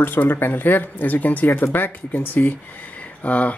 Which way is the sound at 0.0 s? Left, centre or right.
Left.